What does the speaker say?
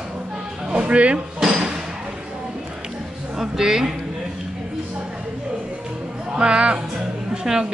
Of die. Of die. Maar misschien ook.